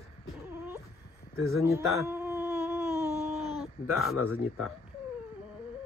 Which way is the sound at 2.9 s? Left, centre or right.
Centre.